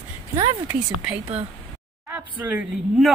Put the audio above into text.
Can I have a piece of paper? Absolutely not.